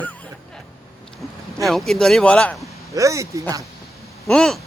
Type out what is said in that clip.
แม่ผมกินตัวนี้พอละ เฮ้ย จริงอ่ะ อืม